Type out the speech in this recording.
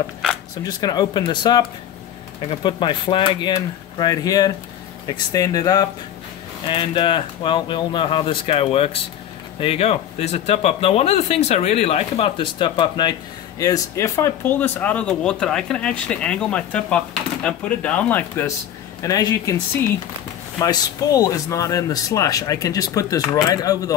So I'm just going to open this up. I can put my flag in right here, extend it up, and well, we all know how this guy works. There you go. There's a tip up. Now, one of the things I really like about this tip up, Nate, is if I pull this out of the water, I can actually angle my tip up and put it down like this. And as you can see, my spool is not in the slush. I can just put this right over the